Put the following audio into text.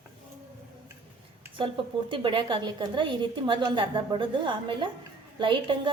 ಸ್ವಲ್ಪ ಪೂರ್ತಿ ಬಡಿಯೋಕ್ಕಾಗ್ಲಿಕ್ಕಂದ್ರೆ ಈ ರೀತಿ ಮೊದಲು ಒಂದು ಅರ್ಧ ಬಡಿದು ಆಮೇಲೆ ಲೈಟಂಗೆ.